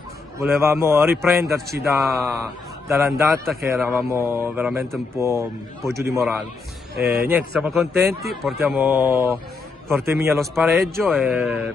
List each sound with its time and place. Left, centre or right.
0.4 s speech: centre
1.1 s speech: right
1.9 s a man's voice: centre